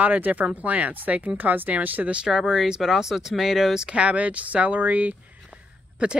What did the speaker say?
Lot of different plants. They can cause damage to the strawberries, but also tomatoes, cabbage, celery, potatoes.